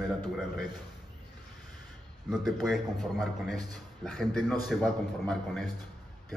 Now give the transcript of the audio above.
Era tu gran reto. No te puedes conformar con esto. La gente no se va a conformar con esto. Te